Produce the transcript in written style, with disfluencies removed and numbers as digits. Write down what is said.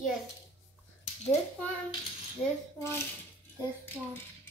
Yes. This one, this one, this one.